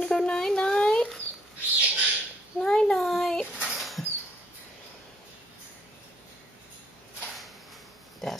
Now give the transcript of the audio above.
Go night-night. Night-night. That's